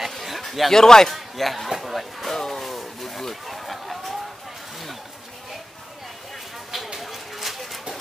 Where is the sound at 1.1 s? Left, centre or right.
Centre.